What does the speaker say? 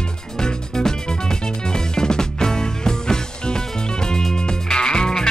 (no speech)